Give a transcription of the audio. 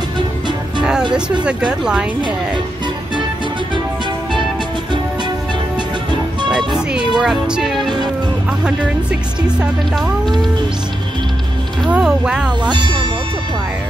Oh, this was a good line hit. Let's see, we're up to $167. Oh, wow, lots more multipliers.